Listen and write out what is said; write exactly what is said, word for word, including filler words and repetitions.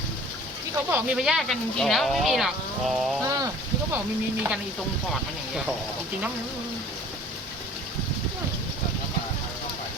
ที่เขาบอกมีพยาธิกันจริงๆแล้วไม่มีหรอก อ๋อ เออที่เขาบอกมีมีมีกันอีตรงปอดมันอย่างเดียวจริงๆแล้วมัน